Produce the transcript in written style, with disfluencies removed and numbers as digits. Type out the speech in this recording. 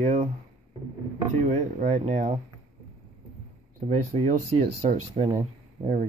To it right now. So basically you'll see it start spinning. There we